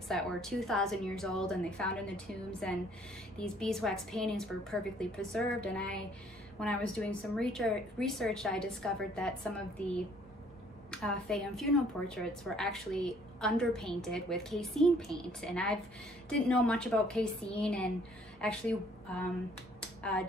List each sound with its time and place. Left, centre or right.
0.1 s a woman's voice: centre
10.9 s a woman's voice: centre
19.8 s finger snapping: centre